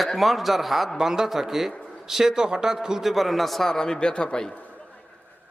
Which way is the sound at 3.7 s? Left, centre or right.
Centre.